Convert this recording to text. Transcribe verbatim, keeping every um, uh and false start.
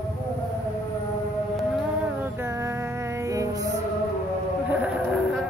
Halo guys.